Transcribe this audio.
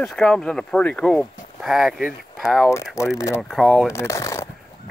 This comes in a pretty cool package, pouch, whatever you want to call it, and it's